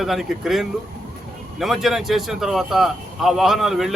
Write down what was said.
దానికి క్రేన్లు, నిమజ్జనం చేసిన తర్వాత ఆ వాహనాలు వెళ్ళే.